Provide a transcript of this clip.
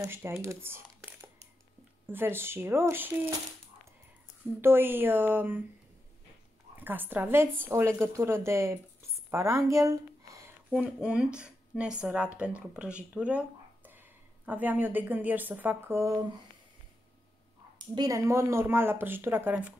Ăștia iuți, verzi și roșii, doi castraveți, o legătură de sparanghel, un unt nesărat pentru prăjitură. Aveam eu de gând ieri să fac, bine, în mod normal la prăjitura care am făcut.